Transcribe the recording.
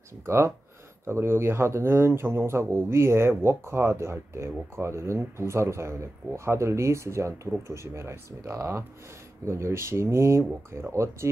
됐습니까? 자, 그리고 여기 hard는 형용사고 위에 work hard 할 때 work hard는 부사로 사용했고 hardly 쓰지 않도록 조심해라 했습니다. 이건 열심히 work해라. 어찌.